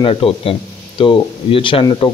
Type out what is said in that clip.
नट होते हैं। तो ये 6 नटों।